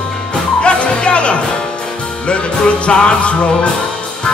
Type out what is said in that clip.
Get together, let the good times roll.